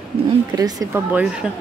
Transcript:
Вон крысы побольше.